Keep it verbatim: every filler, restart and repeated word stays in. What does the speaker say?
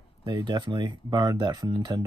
They definitely borrowed that from Nintendo.